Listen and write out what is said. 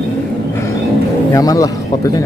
Nyaman lah, sepatunya.